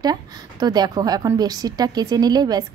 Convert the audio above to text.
তো দেখো এখন বেডশিটটা কেচে নিলেই ব্যাস।